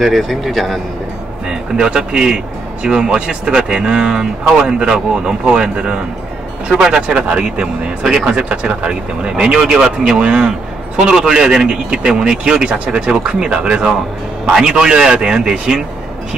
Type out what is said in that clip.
자리에서 힘들지 않았는데. 네, 근데 어차피 지금 어시스트가 되는 power handle하고 non-power handle은 출발 자체가 다르기 때문에 설계 컨셉 자체가 다르기 때문에 매뉴얼 기어 같은 경우에는 손으로 돌려야 되는 게 있기 때문에 기어비 자체가 제법 큽니다. 그래서 많이 돌려야 되는 대신